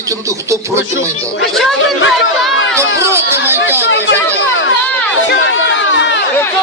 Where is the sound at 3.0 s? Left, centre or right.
Centre.